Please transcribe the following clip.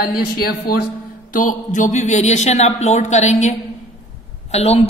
डालिए shear force, तो जो भी वेरिएशन आप प्लॉट करेंगे अलोंग।